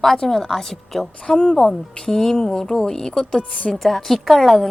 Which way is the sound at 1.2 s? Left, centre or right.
Left.